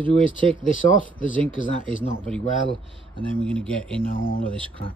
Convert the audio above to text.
Do is take this off the zinc, because that is not very well, and then we're going to get in all of this crap.